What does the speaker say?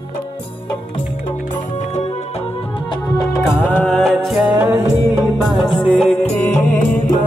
का चाही बांस के।